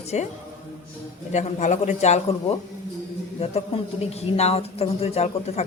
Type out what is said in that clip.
এটা এখন ভালো করে জাল করব। যতক্ষণ তুমি ঘি না হয় ততক্ষণ তুমি জাল করতে থাকো।